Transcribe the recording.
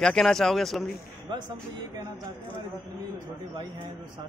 क्या कहना चाहोगे असलम जी? बस हम तो ये कहना चाहते हैं, हमारे जितने भी छोटे भाई हैं जो।